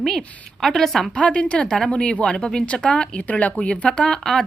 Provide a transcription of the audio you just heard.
అటుల సంపాదించిన ధనము నీవు అనుభవించక ఇతరులకు ఇవ్వక ఆ